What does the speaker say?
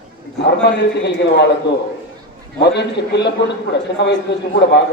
ధర్మనీతి కలిగిన వాళ్ళతో మొదటి నుంచి పిల్లప్పటి నుంచి కూడా చిన్న వయసు నుంచి కూడా బాగా.